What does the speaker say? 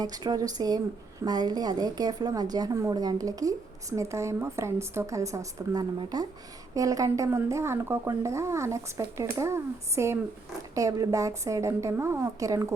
Next రోజు same మళ్ళీ అదే కేఫ్లో మధ్యాహ్నం 3 గంటలకి స్మిత ఏమో ఫ్రెండ్స్తో కలిసి వస్తుందన్నమాట. వీళ్ళకంటే ముందే అనుకోకుండా అన్ఎక్స్పెక్టెడ్గా same table back side అంటేమో Kiran.